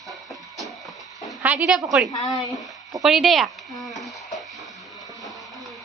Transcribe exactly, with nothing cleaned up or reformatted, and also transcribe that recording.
হাই দি দে পকৰী। পকৰী দে।